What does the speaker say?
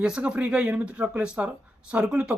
ఇసుక ఫ్రీగా 8 ట్రక్కులు ఇస్తారు. సరుకులు.